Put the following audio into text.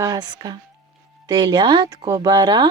Казка. Телятко, баран.